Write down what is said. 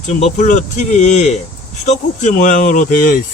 지금 머플러 팁이 수도꼭지 모양으로 되어.